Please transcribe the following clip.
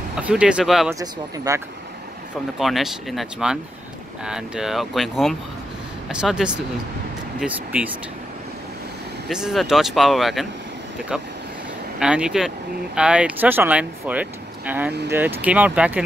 A few days ago, I was just walking back from the Corniche in Ajman and going home. I saw this beast. This is a Dodge Power Wagon pickup, and I searched online for it, and it came out back in